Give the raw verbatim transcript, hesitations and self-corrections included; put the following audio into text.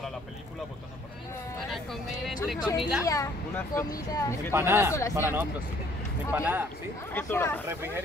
Para la película, botana para Para comer entre comida. Una comida. Empanada para nosotros. Empanada, ¿sí? Fritura. Refrigerio.